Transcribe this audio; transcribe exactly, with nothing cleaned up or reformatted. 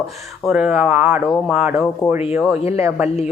ஒரு ஆடோ மாடோ கோழியோ இல்லை பல்லியோ.